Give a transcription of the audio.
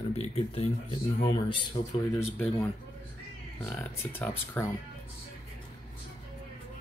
Gonna be a good thing, hitting the homers. Hopefully there's a big one. It's a Topps Chrome.